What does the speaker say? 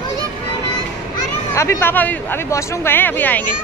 अभी पापा अभी वॉशरूम गए हैं, अभी आएंगे।